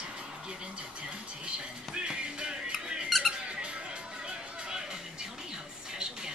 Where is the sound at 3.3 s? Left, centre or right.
Centre.